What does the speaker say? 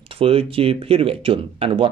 ធ្វើជាភេរវជនអនុវត្ត។